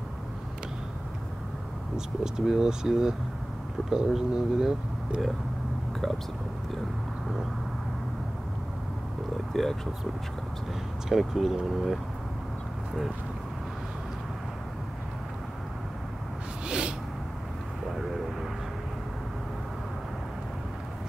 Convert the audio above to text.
You're supposed to be able to see the propellers in the video? Yeah, crops it out at the end. Yeah. But like the actual footage crops it out. It's kind of cool though in a way. Right. Fly right over us.